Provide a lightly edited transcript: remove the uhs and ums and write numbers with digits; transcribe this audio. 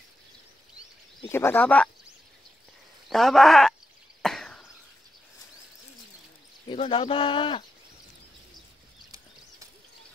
이렇게 봐, 나봐. 나봐. 이거 나봐.